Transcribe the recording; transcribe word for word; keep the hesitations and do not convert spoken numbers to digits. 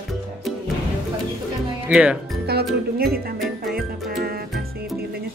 Gitu kan ya. Iya. Kalau kerudungnya ditambahin payet apa kasih tilenya?